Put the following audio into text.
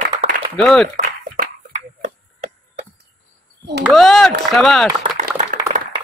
Good. Good, সাবাস।